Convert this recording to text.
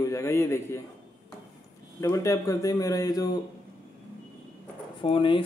हो जाएगा। ये देखिए, डबल टैप करते ही मेरा ये जो फ़ोन है।